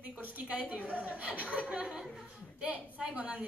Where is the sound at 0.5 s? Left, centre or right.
Right.